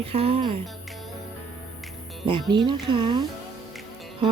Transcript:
ค่ะ แบบนี้นะคะ